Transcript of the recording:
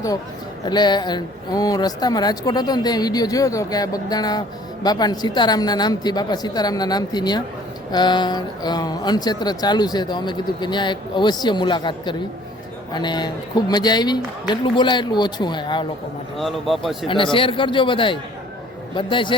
હતો એટલે હું રસ્તામાં રાજકોટ હતો ને ત્યાં વિડીયો જોયો હતો કે આ બગદાણા બાપાના સીતારામના નામથી, બાપા સીતારામના નામથી ત્યાં અન્નક્ષેત્ર ચાલુ છે. તો અમે કીધું કે ત્યાં એક અવશ્ય મુલાકાત કરવી અને ખૂબ મજા આવી. જેટલું બોલાય એટલું ઓછું હોય આ લોકો માટે. હાલો બાપા. અને શેર કરજો બધાય, બધાય.